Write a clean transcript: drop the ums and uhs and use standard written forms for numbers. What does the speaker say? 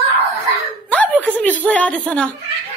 Ne yapıyor kızım Yusuf Zayade sana?